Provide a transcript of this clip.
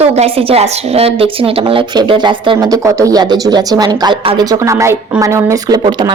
তো গাইস, এই যে রাস্তাটা দেখছেন, এটা আমার লাইক ফেভারিট রাস্তার মধ্যে কত ইয়াদে জুড়ে আছে। মানে কাল আগে যখন আমরা মানে অন্য স্কুলে পড়তাম।